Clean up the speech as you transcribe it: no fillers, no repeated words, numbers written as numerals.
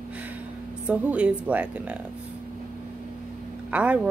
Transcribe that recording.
So who is black enough? I